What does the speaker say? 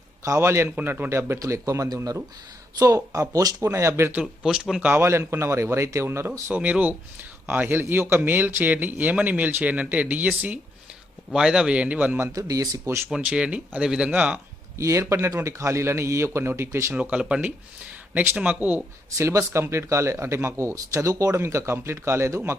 కావాలి అనుకున్నటువంటి అభ్యర్థులు ఎక్కువ మంది ఉన్నారు. సో ఆ పోస్ట్ పోన్ అయ్యే అభ్యర్థులు, పోస్ట్ పోన్ కావాలి అనుకున్న వారు ఎవరైతే ఉన్నారో, సో మీరు ఈ యొక్క మెయిల్ చేయండి. ఏమని మెయిల్ చేయండి అంటే, డిఎస్సి వాయిదా వేయండి, 1 month DSC postpone చేయండి. అదేవిధంగా ఈ ఏర్పడినటువంటి ఖాళీలని ఈ యొక్క నోటిఫికేషన్లో కలపండి. నెక్స్ట్ మాకు సిలబస్ కంప్లీట్ కాలే, అంటే మాకు చదువుకోవడం ఇంకా కంప్లీట్ కాలేదు, మాకు.